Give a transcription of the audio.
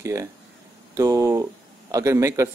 किया है। तो अगर मैं कर।